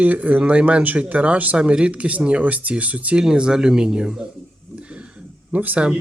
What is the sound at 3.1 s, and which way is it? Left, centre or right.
Speech, centre.